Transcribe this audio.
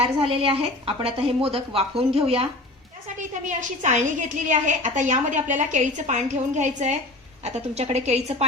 तयार झालेले आहेत. आपण आता हे मोदक वाफवून घेऊया. त्यासाठी इथे मी अशी चाळणी घेतलेली आहे. आता यामध्ये आपल्याला केळीचं पान ठेवून घ्यायचं आहे. आता तुमच्याकडे केळीचं पान